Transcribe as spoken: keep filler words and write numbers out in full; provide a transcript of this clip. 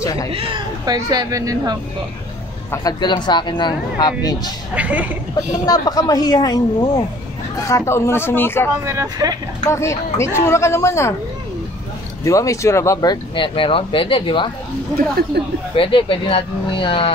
Your height? Five seven and a half po. Tangkad ka lang sa akin ng half inch. Ba't naman napakamahihain mo? Kakataon mo na sumikat. Camera, sir. Bakit? May tsura ka naman ah. Di ba may tsura ba, Bert? Mer meron? Pwede, di ba? Pwede, pwede natin uh,